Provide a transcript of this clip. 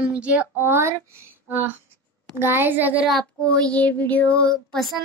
मुझे। और गाइस अगर आपको ये वीडियो पसंद।